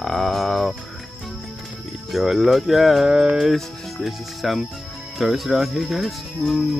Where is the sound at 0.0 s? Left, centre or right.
Centre.